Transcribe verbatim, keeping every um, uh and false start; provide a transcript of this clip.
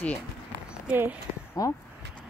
네. 어?